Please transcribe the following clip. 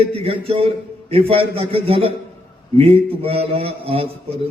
तिघांच्यावर FIR दाखल झाला. मी तुम्हाला आजपर्यंत.